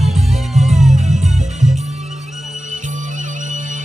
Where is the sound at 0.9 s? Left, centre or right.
Centre.